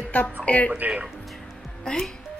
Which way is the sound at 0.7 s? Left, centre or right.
Right.